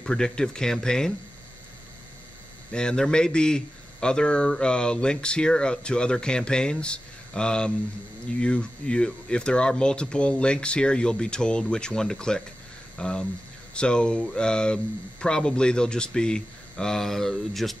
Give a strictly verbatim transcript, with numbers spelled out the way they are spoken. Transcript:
Predictive campaign. And there may be other uh, links here uh, to other campaigns. Um, you, you, if there are multiple links here, you'll be told which one to click. Um, so um, probably they'll just be uh, just.